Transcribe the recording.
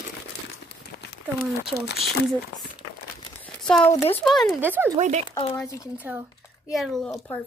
Go on with your Cheez-Its. So this one's way big. Oh, as you can tell, we had a little part.